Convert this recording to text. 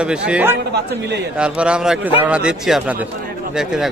বেশি। তারপরে আমরা একটু ধারণা দিচ্ছি আপনাদের, দেখতে থাকুন।